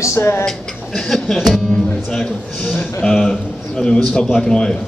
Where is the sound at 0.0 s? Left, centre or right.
Left.